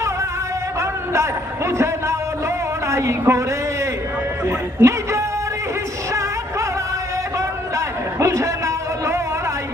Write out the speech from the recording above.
গন্ডায় বুঝে নাও লড়াই করে, নিজের হিস্সা করায় গন্ডায় বুঝে নাও লড়াই।